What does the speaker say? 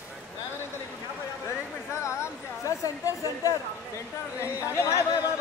Sir एक minute sir, आराम से। Sir centre centre centre. भाई भाई भाई।